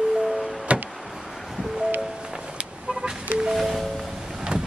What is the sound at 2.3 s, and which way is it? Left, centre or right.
Vehicle, right.